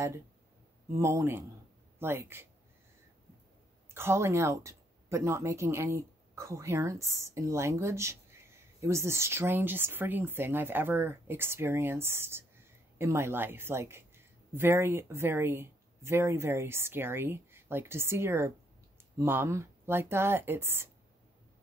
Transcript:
Moaning, like calling out, but not making any coherence in language. It was the strangest frigging thing I've ever experienced in my life. Like, very, very, very, very scary. Like, to see your mom like that, it's